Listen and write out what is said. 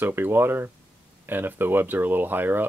Soapy water, and if the webs are a little higher up,